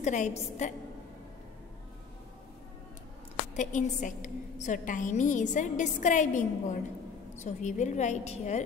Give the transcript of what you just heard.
Describes the insect. So tiny is a describing word. So we will write here.